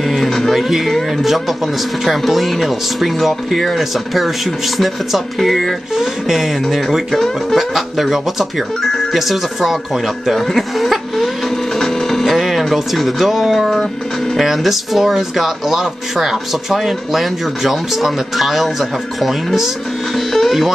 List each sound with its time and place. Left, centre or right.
0.1 s speech: centre
11.8 s hum: centre
12.4 s speech: centre
20.3 s music: centre